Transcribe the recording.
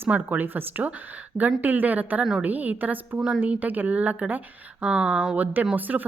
ಮಾಡ್ಕೊಳ್ಳಿ ಫಸ್ಟು. ಗಂಟಿಲ್ಲದೆ ಇರೋ ಥರ ನೋಡಿ, ಈ ಥರ ಸ್ಪೂನಲ್ಲಿ ನೀಟಾಗಿ ಎಲ್ಲ ಕಡೆ ಒದ್ದೆ ಮೊಸರು.